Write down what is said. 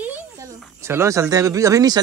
चलो चलो चलते हैं, अभी नहीं।